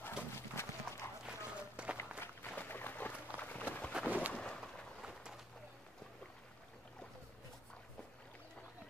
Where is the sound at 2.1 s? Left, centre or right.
Left.